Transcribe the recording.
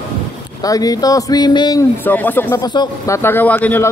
Tawag dito, swimming. So pasok na pasok. Tatawagin nyo lang.